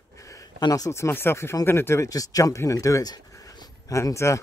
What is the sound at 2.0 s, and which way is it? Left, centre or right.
Speech, left.